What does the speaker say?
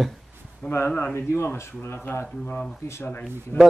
طبعا عميدي وا مەشهورە لە قراءة المرامقي شال عيدي.